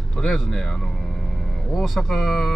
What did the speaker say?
とりあえずね、大阪